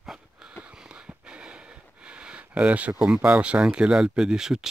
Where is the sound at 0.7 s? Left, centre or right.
Centre.